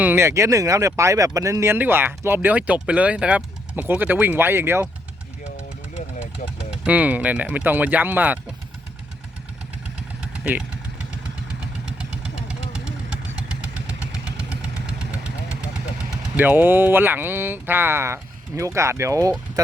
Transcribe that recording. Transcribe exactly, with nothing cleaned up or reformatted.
เนี่ยเกียร์หนึ่งนะครับเนี่ยไปแบบมันเนียนๆดีกว่า รอบเดียวให้จบไปเลยนะครับบางคนก็จะวิ่งไวอย่างเดียว ทีเดียวรู้เรื่องเลยจบเลย อืมเนี่ยๆไม่ต้องมาย้ำมาก นี่ เดี๋ยววันหลังถ้ามีโอกาสเดี๋ยวจะ